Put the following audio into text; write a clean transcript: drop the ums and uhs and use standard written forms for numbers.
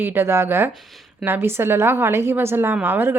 போட்டியிட்டதாக நபி ஸல்லல்லாஹு அலைஹி வஸல்லம் அவர்கள்.